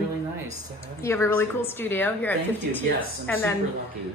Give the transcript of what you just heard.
Really nice to have you. You have a really cool studio here at 52. Thank you. Yes, I'm and then super lucky.